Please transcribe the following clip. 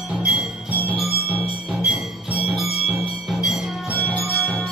(no speech)